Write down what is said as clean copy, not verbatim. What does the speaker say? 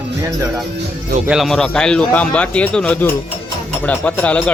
મેંદરડા. જો પેલા મારું આ કાલનું કામ બાકી હતું ને અધૂરું, આપણા પતરા લગાડ.